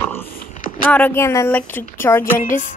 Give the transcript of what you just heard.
Not again electric charge and this.